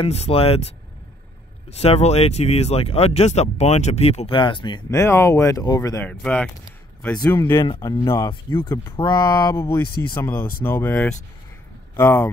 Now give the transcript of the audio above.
Sleds, several ATVs, like just a bunch of people passed me. And they all went over there. In fact, if I zoomed in enough, you could probably see some of those Snobears.